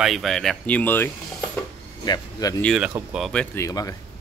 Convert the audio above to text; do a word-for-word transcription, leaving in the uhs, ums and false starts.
Bay về đẹp như mới, đẹp gần như là không có vết gì các bác ơi.